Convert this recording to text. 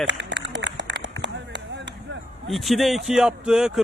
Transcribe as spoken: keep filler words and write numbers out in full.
ikide iki yaptı.